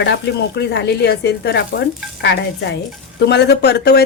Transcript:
आपली मोकळी झालेली असेल तर आपण काढायचं आहे. तुम्हाला जर परतवायचं.